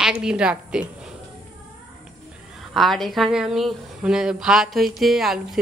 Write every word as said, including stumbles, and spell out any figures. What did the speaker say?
একদিন রাখতে। আর এখানে আমি মানে ভাত হয়েছে, আলু।